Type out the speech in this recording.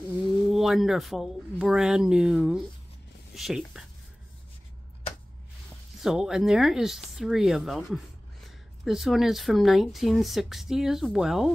Wonderful brand new shape. So, and there is three of them. This one is from 1960 as well.